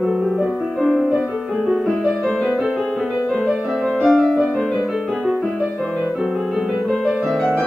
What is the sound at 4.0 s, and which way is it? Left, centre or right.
Music, centre.